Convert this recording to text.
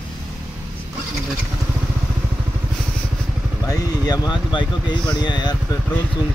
भाई यामाहा की बाइकों के ही बढ़िया है यार, पेट्रोल सुन।